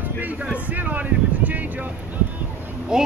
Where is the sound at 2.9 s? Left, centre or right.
Centre.